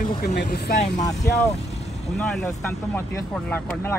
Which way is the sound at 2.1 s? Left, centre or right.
Centre.